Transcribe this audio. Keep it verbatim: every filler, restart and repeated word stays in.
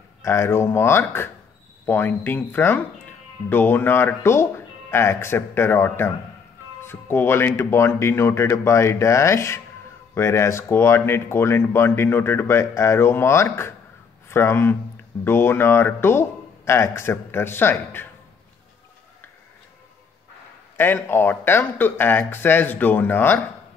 Arrow mark pointing from donor to acceptor atom. So covalent bond denoted by dash, whereas coordinate covalent bond denoted by arrow mark from donor to acceptor site. An atom to act as donor.